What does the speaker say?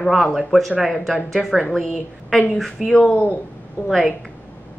Wrong? Like, what should I have done differently? And you feel like